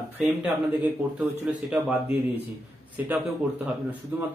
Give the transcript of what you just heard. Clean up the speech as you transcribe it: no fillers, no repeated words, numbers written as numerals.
ফ্রেমটা আপনাদেরকে করতে হচ্ছিল সেটা বাদ দিয়ে দিয়েছি, সেটাকেও করতে হবে না। শুধুমাত্র।